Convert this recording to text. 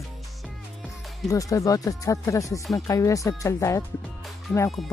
दोस्तों बहुत अच्छा तरह से इसमें KaiOS app चलता है। मैं आपको।